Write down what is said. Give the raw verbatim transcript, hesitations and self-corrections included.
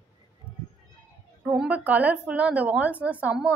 ரொம்ப கலர்ஃபுல்லாக அந்த வால்ஸ்லாம் செம்ம.